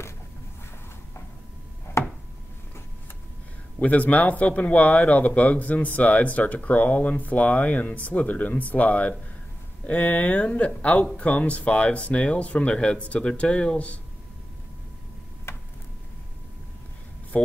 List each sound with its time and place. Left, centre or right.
2.0 s chopping: left
3.8 s speech: left